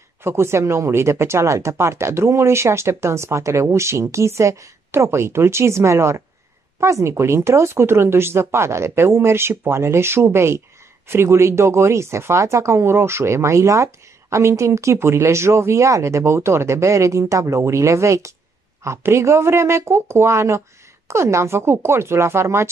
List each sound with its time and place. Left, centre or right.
0.2 s speech: right